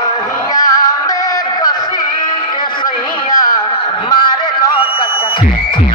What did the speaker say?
में कसी के सैया मारे लो कचा।